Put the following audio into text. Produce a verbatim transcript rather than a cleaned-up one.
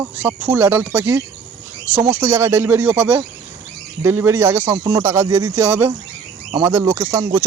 সব full adult পাখি, সমস্ত জায়গায় ডেলিভারিও পাবে। ডেলিভারি আগে সম্পূর্ণ টাকা দিয়ে দিতে হবে। আমাদের লোকেশান।